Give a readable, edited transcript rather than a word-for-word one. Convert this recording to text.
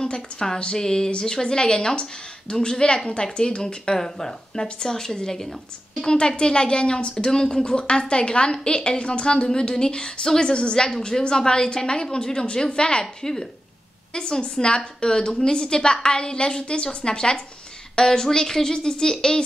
Enfin, j'ai choisi la gagnante, donc je vais la contacter. Donc voilà, ma petite soeur a choisi la gagnante. J'ai contacté la gagnante de mon concours Instagram et elle est en train de me donner son réseau social, donc je vais vous en parler. Elle m'a répondu, donc je vais vous faire la pub. C'est son Snap, donc n'hésitez pas à aller l'ajouter sur Snapchat. Je vous l'écris juste ici et